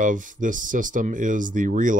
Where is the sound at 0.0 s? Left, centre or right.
Right.